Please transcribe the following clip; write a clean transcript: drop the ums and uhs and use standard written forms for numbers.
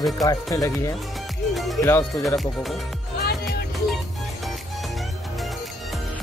अभी काटने लगी है, खिलाओ उसको जरा कोको को।